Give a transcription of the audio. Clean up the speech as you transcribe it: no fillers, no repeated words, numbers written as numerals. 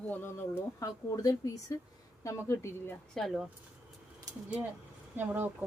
പോകുന്നുള്ളൂ. ആ കൂടുതൽ പീസ് നമുക്ക് കിട്ടിയിട്ടില്ല. ചലോ, ഇത് നമ്മുടെ.